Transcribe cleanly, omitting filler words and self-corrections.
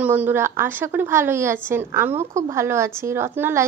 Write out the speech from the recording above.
বন্ধুরা, আশা করি ভালোই আছেন। আমিও খুব ভালো আছি। রত্না।